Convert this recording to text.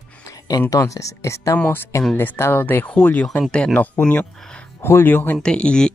Entonces, estamos en el estado de julio, gente, no junio, julio, gente, y